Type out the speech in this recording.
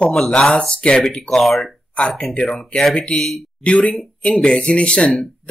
form a large cavity called archenteron cavity. During invagination,